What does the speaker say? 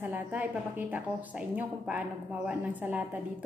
Salata. Ipapakita ko sa inyo kung paano gumawa ng salata dito.